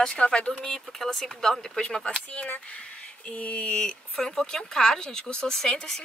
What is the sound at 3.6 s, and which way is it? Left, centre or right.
Speech, centre.